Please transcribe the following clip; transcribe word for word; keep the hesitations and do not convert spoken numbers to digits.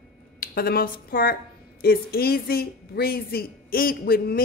For the most part, it's easy breezy. Eat with me.